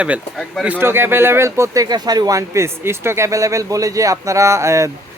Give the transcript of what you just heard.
Stock available, প্রত্যেকটা sari one piece stock available বলে যে আপনারা।